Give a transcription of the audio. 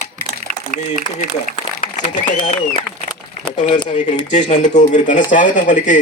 మీ ఇంటి బిడ్డ సీతక్క గారు మొట్టమొదటిసారి ఇక్కడ విచ్చేసినందుకు మీరు ఘన స్వాగతం పలికి.